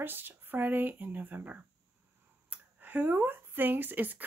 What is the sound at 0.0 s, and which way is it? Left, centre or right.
Speech, right.